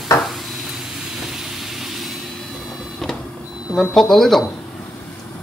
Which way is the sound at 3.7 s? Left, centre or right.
Centre.